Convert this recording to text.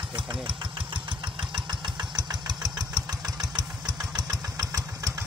Khe thani.